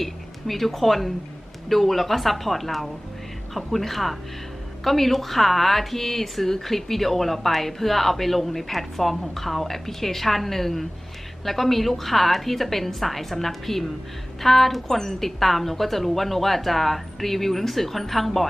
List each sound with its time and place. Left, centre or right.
0.0 s a woman's voice: centre
15.0 s speech: centre
15.2 s a woman's voice: centre